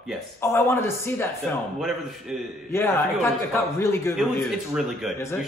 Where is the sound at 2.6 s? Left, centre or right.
Centre.